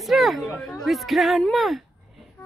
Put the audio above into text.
With grandma.